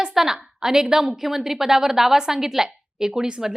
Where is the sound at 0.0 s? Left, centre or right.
Centre.